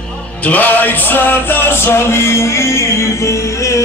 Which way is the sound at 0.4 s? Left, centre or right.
Centre.